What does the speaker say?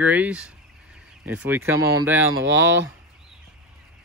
Degrees. If we come on down the wall,